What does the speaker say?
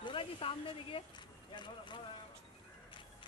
Nora जी सामने देखिए।